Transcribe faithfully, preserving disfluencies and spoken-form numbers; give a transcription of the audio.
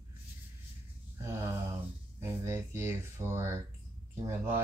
Um, and thank you for giving me a like.